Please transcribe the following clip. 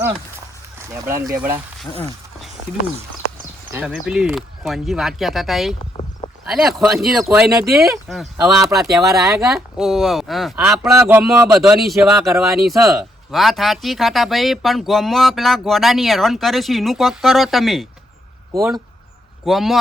લેબડા ને બેબડા. કીધું તમે પેલી ખોનજી વાત કહેતા હતા એ. અલે ખોંજી તો કોઈ નથી. હવે આપણા તહેવાર આયા કે? ઓ હા. આપણા ગામમાં બધાની સેવા કરવાની છે. વાત સાચી ખાટા ભાઈ, પણ ગોમમાં પેલા ગોડાની હેરાન કરે છે એનું કોક કરો તમે. કોણ? ગોમમાં.